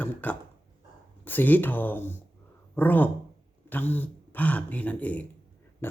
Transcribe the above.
กำกับ สีทอง รอบทั้งภาพนี้นั่นเอง